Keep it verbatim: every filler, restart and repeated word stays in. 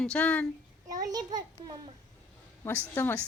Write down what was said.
छान. मस्त मस्त.